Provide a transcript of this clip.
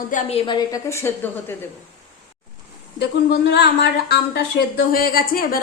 মধ্যে আমি এবার এটাকে সেদ্ধ হতে দেব। দেখুন বন্ধুরা, আমার আমটা সেদ্ধ হয়ে গেছে। এবার